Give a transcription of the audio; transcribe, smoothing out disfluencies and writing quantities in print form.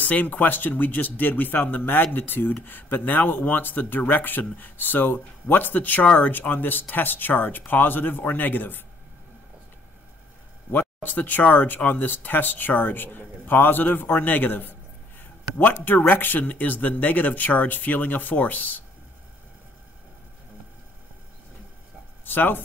Same question we just did. We found the magnitude, but now it wants the direction. So what's the charge on this test charge, positive or negative? What's the charge on this test charge, positive or negative? What direction is the negative charge feeling a force? South?